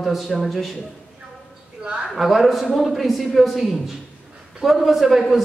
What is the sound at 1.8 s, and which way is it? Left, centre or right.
Speech, centre.